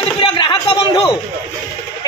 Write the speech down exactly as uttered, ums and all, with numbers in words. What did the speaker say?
ପ୍ରିୟ ଗ୍ରାହକ ବନ୍ଧୁ।